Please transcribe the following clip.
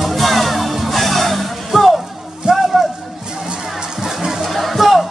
또!